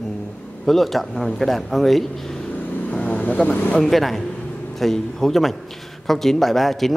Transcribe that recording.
Cứ lựa chọn cho mình cái đàn ưng ý. Nếu các bạn ưng cái này thì hú cho mình 0973 9.